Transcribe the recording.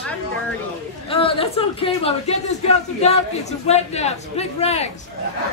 I'm dirty. That's okay, Mama. Get this girl some napkins, some wet naps, big rags.